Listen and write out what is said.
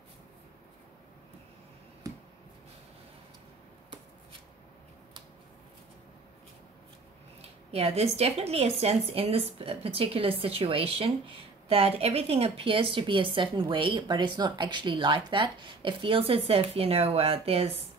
Yeah, there's definitely a sense in this particular situation that everything appears to be a certain way, but it's not actually like that. It feels as if, you know, there's